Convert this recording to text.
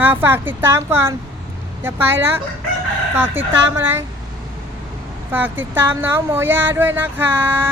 ฝากติดตามก่อน จะไปแล้ว ฝากติดตามอะไร ฝากติดตามน้องโมย่าด้วยนะคะ